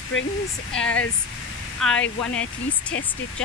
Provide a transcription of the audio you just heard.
Springs, as I want to at least test it.